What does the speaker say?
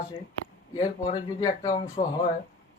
আছে। এরপরে যদি একটা অংশ হয়।